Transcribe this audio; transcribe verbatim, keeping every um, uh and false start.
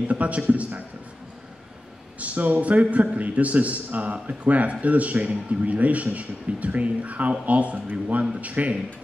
The budget perspective. So very quickly, this is uh, a graph illustrating the relationship between how often we run the train.